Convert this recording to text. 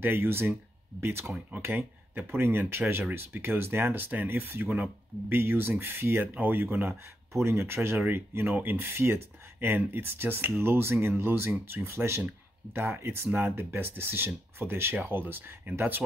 They're using Bitcoin, okay? They're putting in treasuries because they understand if you're gonna be using fiat or you're gonna put in your treasury, you know, in fiat, and it's just losing and losing to inflation, that it's not the best decision for their shareholders. And that's why.